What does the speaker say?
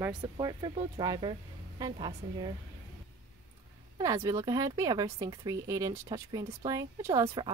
Support for both driver and passenger. And as we look ahead, we have our Sync 3 8-inch touchscreen display, which allows for